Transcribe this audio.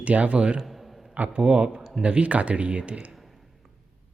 त्यावर आपोआप नवी कातडी येते.